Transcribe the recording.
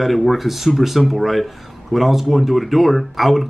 That it works is super simple, right? When I was going door to door, I would